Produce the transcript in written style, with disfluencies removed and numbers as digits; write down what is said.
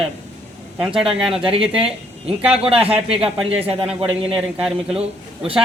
పెంచడం కానీ జరిగితే ఇంకా కూడా హ్యాపీగా పనిచేసేదానికి కూడా ఇంజనీరింగ్ కార్మికులు.